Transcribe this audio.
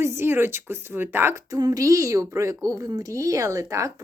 Зірочку свою, так, ту мрію, про яку ви мріяли, так,